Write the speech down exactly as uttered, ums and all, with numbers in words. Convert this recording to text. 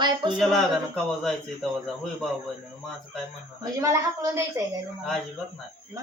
तुझ्या लागा ना कवा जायचंय तवा जा. होय भाऊ बहिणी, माझं काय म्हणणं नाही. म्हणजे मला हाकलून द्यायचंय काय तुम्हाला? अजिबात नाही.